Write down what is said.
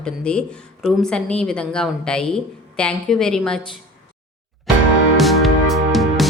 ఉంటుంది. రూమ్స్ అన్నీ ఈ విధంగా ఉంటాయి. Thank you very much.